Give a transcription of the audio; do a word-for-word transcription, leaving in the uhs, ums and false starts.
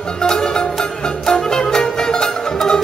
(no speech)